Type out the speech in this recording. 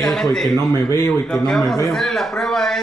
Y que no me veo y que no me veo. Lo que vamos a hacer en la prueba.